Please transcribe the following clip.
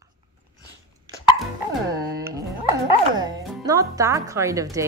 Not that kind of day.